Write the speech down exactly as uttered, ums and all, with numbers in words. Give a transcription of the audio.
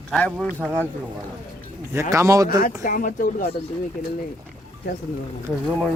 काय बोलू सांगा ना तुम्ही मला. या कामाबद्दल. आज कामाचं उद्घाटन तुम्ही केलेलं आहे, त्या संदर्भात. कसलं?